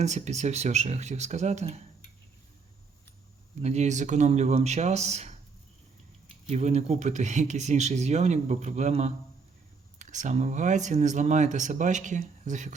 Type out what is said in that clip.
Принципі, це все, що я хотів сказати. Надіюсь, зекономлю вам час і ви не купите якийсь інший зйомник, бо проблема саме в гайці. Не зламаєте собачки, зафіксуєте.